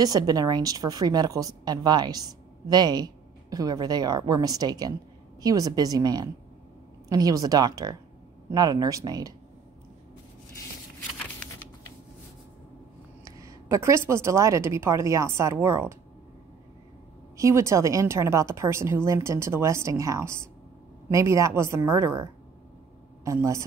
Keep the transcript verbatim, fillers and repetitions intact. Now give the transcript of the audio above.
This had been arranged for free medical advice. They, whoever they are, were mistaken. He was a busy man. And he was a doctor, not a nursemaid. But Chris was delighted to be part of the outside world. He would tell the intern about the person who limped into the Westinghouse. Maybe that was the murderer. Unless